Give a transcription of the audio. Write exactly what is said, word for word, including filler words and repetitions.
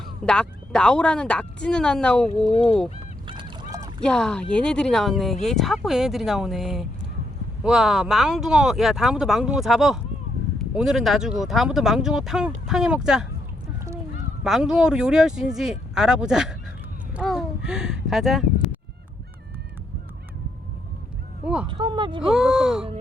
낙 나오라는 낙지는 안 나오고. 야, 얘네들이 나왔네. 얘 자꾸 얘네들이 나오네. 와, 망둥어. 야, 다음부터 망둥어 잡어. 오늘은 놔주고 다음부터 망둥어 탕, 탕 해 먹자. 망둥어로 요리할 수 있는지 알아보자. 어. 가자. 우와. 처음 맞으면 이렇게 되네.